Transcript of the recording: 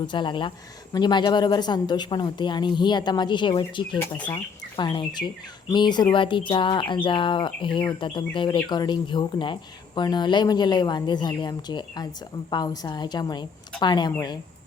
लागला. म्हणजे माझ्याबरोबर संतोष पण होते आणि ही आता माझी शेवटची खेप असा पाण्याची. मी सुरुवातीचा जा हे होता तर मी काही रेकॉर्डिंग घेऊक नाही, पण लय म्हणजे लय वांदे झाले आमचे आज पावसा ह्याच्यामुळे, पाण्यामुळे.